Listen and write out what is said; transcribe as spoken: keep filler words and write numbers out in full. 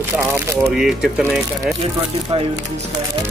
आम और ये कितने का है? ये twenty five rupees का है।